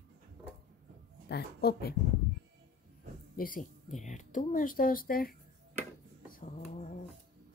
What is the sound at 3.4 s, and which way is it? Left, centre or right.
Speech, left.